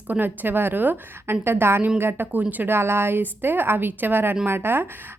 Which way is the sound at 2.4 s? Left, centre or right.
Right.